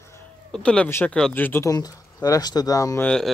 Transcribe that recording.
To tyle wysiekę gdzieś dotąd. Resztę dam.